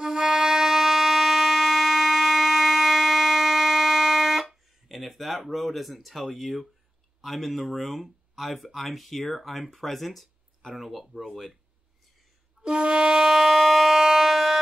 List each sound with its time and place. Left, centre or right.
0.0 s music: centre
7.2 s speech: centre
12.6 s music: right
13.3 s siren: centre